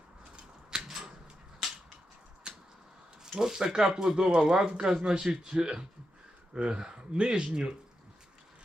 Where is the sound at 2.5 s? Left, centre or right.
Right.